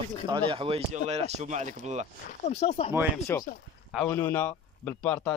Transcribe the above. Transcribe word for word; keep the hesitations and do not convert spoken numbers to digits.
قطعوا لي حوايجي، والله الا حشومه عليك بالله. مشى صاحبي. المهم شوف، عاونونا بال partage.